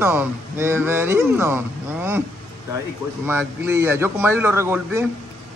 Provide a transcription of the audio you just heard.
Severino. Está rico eso. Maglilla. Yo como ahí lo revolví.